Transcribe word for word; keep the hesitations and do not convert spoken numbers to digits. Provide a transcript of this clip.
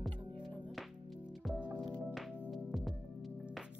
Kam die Flamme.